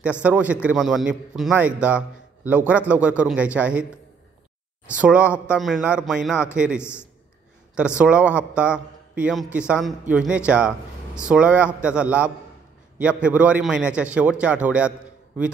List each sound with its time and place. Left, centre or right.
0.2 s a man's voice: centre
4.8 s a man's voice: centre
6.8 s a man's voice: centre
7.7 s a man's voice: centre